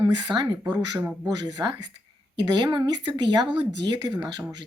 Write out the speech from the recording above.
Ми самі порушуємо Божий захист і даємо місце дияволу діяти в нашому житті.